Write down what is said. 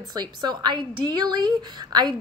Sleep. So ideally, I